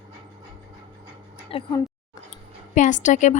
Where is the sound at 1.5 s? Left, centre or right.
Left.